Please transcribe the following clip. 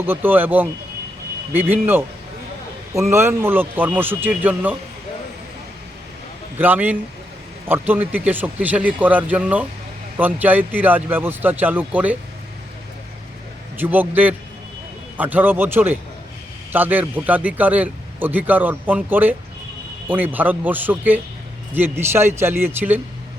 গত এবং বিভিন্ন উন্নয়নমূলক কর্মসূচির জন্য, গ্রামীণ অর্থনীতিকে শক্তিশালী করার জন্য পঞ্চায়েতি রাজ ব্যবস্থা চালু করে যুবকদের 18 বছরে তাদের ভোটাধিকারের অধিকার অর্পণ করে উনি ভারতবর্ষকে যে দিশায় চালিয়েছিলেন।